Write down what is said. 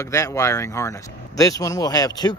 That wiring harness. This one will have two